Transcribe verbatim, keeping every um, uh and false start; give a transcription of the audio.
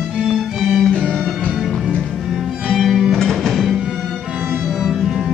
(no speech)